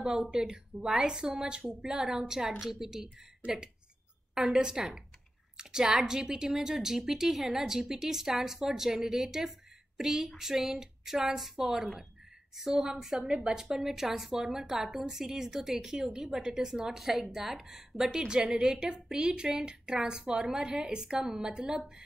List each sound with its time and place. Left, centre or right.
0.3 s a woman's voice: centre
18.5 s a woman's voice: centre
18.8 s a woman's voice: right